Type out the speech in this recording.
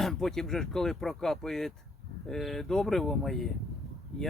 Потім же ж, коли прокапає добриво моє, я.